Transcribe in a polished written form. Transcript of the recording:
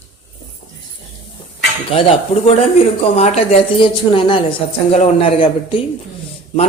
కాదు, అప్పుడు కూడా మీరు ఇంకో మాట జత చేసుకుని అనాలి, సత్సంగంలో ఉన్నారు కాబట్టి.